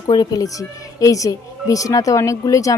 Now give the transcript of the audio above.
করে ফেলেছি। এই যে বিছানাতে অনেকগুলো জামা।